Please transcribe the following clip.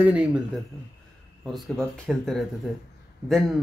भी नहीं मिलते थे और उसके बाद खेलते रहते थे। Then.